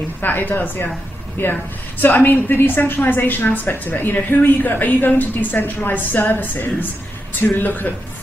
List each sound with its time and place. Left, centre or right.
0.2 s a woman's voice: left